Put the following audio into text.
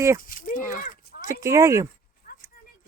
ये चिक्की खाएगी।